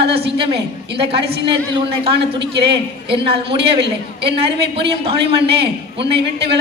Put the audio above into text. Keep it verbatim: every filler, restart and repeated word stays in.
சிங்கமே, இந்த கடைசி நேரத்தில் உன்னை காண துடிக்கிறேன், என்னால் முடியவில்லை. என் அருமை புரியும் தமிழ் மண்ணே, உன்னை விட்டு.